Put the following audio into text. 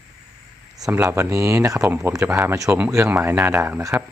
สำหรับวันนี้นะครับผมจะพามาชมเอื้องไม้นาด่างนะครับ